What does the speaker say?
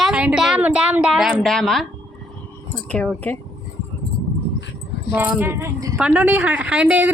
Dam, dam, dam. Dam, డ్యామా? Okay okay, బాగుంది. పండు, నీ హ్యాండ్ ఏది?